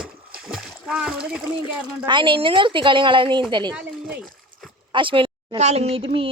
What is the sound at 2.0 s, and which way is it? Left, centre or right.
Speech, centre.